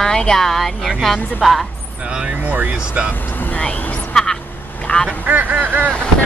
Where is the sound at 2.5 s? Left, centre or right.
Right.